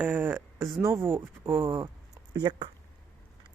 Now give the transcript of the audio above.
знову як.